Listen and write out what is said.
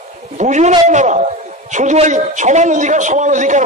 বুঝুন আপনারা, শুধু ওই সমান অধিকার সমান অধিকার।